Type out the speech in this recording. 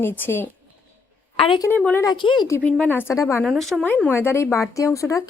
নিচ্ছি। আর এখানে বলে রাখি, এই টিফিন বা নাস্তাটা বানানোর সময় ময়দার এই বাড়তি অংশটা